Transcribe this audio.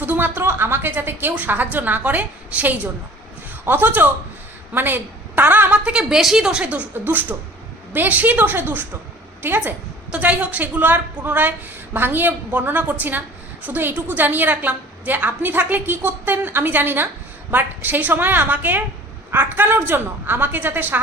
শুধুমাত্র আমাকে যাতে কেউ সাহায্য না করে সেই জন্য। অথচ মানে তারা আমার থেকে বেশি দোষে দুষ্ট, বেশি দোষে দুষ্ট, ঠিক আছে? তো যাই হোক, সেগুলো আর পুনরায় ভাঙিয়ে বর্ণনা করছি না, শুধু এইটুকু জানিয়ে রাখলাম যে আপনি থাকলে কি করতেন আমি জানি না, বাট সেই সময় আমাকে আটকানোর জন্য, আমাকে যাতে সাহায্য